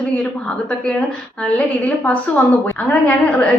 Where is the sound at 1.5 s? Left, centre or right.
Centre.